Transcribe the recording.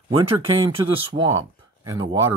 Winter came to the swamp, and the water